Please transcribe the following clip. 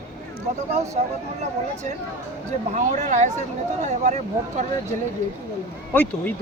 গতকাল শওকত মোল্লা বলেছেন যে ভাঙড়ের আইএসএফ নেতারা এবারে ভোট করবে জেলে গিয়ে, কি বলবেন? ওই তো।